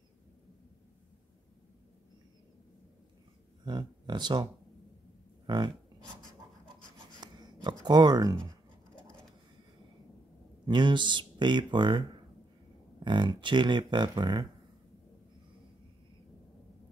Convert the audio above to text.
That's all. Right. The corn, newspaper, and chili pepper.